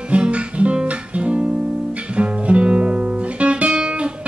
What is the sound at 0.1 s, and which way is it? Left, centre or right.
Guitar, right.